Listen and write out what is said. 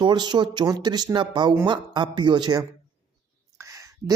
1634ના ભાવમાં આપ્યો છે.